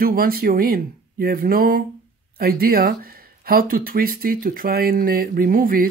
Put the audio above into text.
Do once you're in, you have no idea how to twist it to try and remove it.